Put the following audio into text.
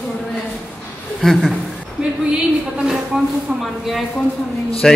मेरे को यही नहीं पता मेरा कौन सा सामान गया है कौन सा नहीं। सही।